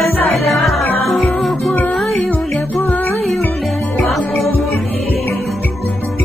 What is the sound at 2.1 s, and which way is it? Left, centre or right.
Music, left.